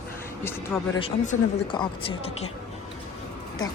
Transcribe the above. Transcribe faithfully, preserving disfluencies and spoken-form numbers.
Якщо два береш. А ну, це невелика акція таке. Так.